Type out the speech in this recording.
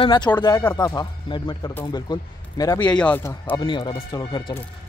मैं छोड़ जाया करता था, मैं एडमिट करता हूँ बिल्कुल, मेरा भी यही हाल था, अब नहीं हो रहा, बस चलो घर चलो।